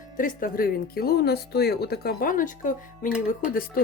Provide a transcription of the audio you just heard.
300 гривень кіло у нас стоїть. Отака баночка мені виходить 100.